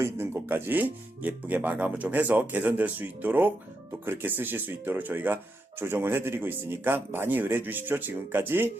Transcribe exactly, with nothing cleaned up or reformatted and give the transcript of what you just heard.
있는 것까지 예쁘게 마감을 좀 해서 개선될 수 있도록, 또 그렇게 쓰실 수 있도록 저희가 조정을 해드리고 있으니까 많이 의뢰 주십시오. 지금까지.